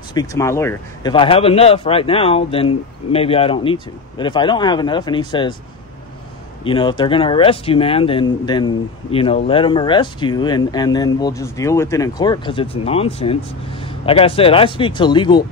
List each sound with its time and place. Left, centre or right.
0.1 s speech: centre
6.6 s speech: centre